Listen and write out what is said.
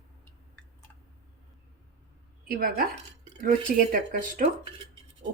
ಇವಾಗ ರುಚಿಗೆ ತಕ್ಕಷ್ಟು.